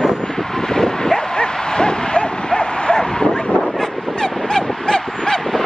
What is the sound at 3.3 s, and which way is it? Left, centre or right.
Vehicle, left.